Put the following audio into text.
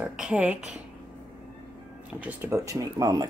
Our cake. I'm just about to make Mama